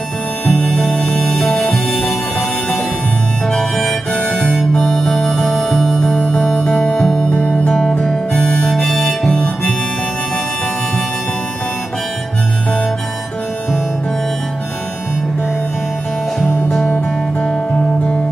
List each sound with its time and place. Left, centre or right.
0.5 s music: centre
3.4 s harmonica: centre
4.7 s music: centre
6.9 s music: centre
7.2 s music: left
8.1 s harmonica: centre
16.3 s music: centre